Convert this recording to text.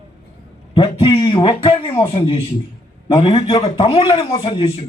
ప్రతి ఒక్కరిని మోసం చేసిండ్రు. నా నిరుద్యోగ తమ్ముళ్ళని మోసం చేసిండ్రు.